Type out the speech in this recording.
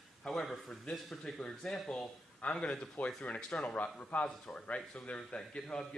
However, for this particular example, I'm going to deploy through an external repository, right? So there's that GitHub.